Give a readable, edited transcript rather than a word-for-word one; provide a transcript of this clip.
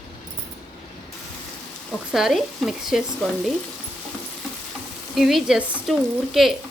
ఒకసారి మిక్స్ చేసుకోండి. ఇవి జస్ట్ ఊరికే.